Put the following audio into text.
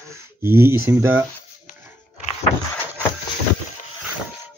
이 있습니다.